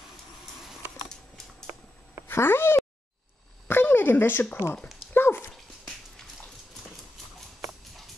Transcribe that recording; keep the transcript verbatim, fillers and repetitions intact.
Fein. Bring mir den Wäschekorb. Lauf!